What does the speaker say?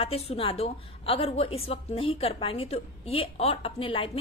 बातें सुना दो, अगर वो इस वक्त नहीं कर पाएंगे तो ये और अपने लाइफ में।